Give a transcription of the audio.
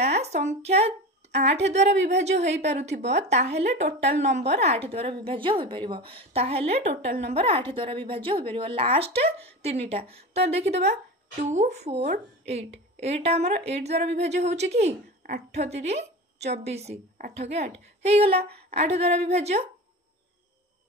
ସଂଖ୍ୟା 8 ଦ୍ୱାରା ବିଭାଜ୍ୟ ହୋଇପାରୁଥିବ, ତାହେଲେ ଟୋଟାଲ ନମ୍ବର 8 ଦ୍ୱାରା ବିଭାଜ୍ୟ ହୋଇପାରିବ। ତାହେଲେ ଟୋଟାଲ ନମ୍ବର 8 ଦ୍ୱାରା ବିଭାଜ୍ୟ ହୋଇପାରିବ। ଲାଷ୍ଟ ତିନିଟା ତ ଦେଖିଦେବା, 2, 4, 8। ଏଇଟା ଆମର 8 ଦ୍ୱାରା ବିଭାଜ୍ୟ ହେଉଛି କି? 8 ତିରି 24, 8 କେ 8 ହେଇଗଲା, 8 ଦ୍ୱାରା ବିଭାଜ୍ୟ।